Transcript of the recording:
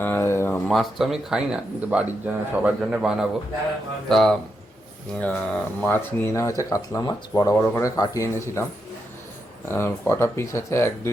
মাছ তো আমি খাই না, কিন্তু বাড়ির জন্য সবার জন্য বানাবো। তা মাছ নিয়ে নেওয়া হয়েছে, কাতলা মাছ বড় বড় করে কাটিয়ে এনেছিলাম। কটা পিস আছে? 1 2।